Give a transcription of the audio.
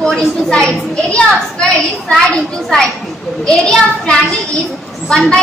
4 into sides. Area of square is side into side. Area of triangle is 1 by